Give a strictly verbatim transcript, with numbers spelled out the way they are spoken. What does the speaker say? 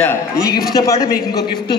ఈ గిఫ్ట్తో పాటు మీకు ఇంకో గిఫ్ట్.